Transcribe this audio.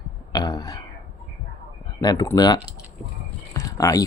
แน่นทุกเนื้อ อีก